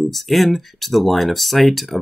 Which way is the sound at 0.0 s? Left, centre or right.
Centre.